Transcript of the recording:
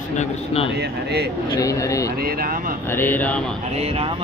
Krishna Krishna Hare Hare Hare Hare Hare Rama Hare Rama Hare Rama.